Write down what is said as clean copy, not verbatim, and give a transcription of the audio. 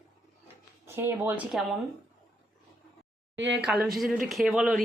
খেয়ে বলছি কেমন। কালো মিষ্টি একটু খেয়ে বলো।